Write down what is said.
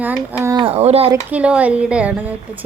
ഞാൻ ഒരു 1/2 കിലോ അരിയുടെയാണ് ഞാൻ ഇപ്പോൾ.